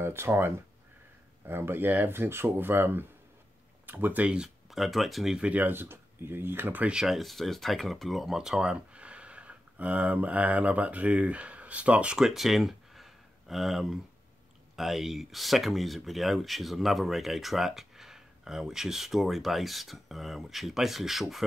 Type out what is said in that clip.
time. But yeah, everything sort of with these directing these videos, you can appreciate it's taken up a lot of my time. And I've had to start scripting a second music video, which is another reggae track, which is story based, which is basically a short film.